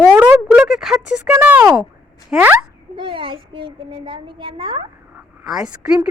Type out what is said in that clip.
বরফগুলোকে খাচ্ছিস কেন? হ্যাঁ, তুই আইসক্রিম কিনে দাওনি কেন? আইসক্রিম।